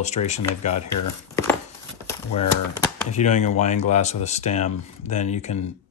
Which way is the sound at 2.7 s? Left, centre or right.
Centre.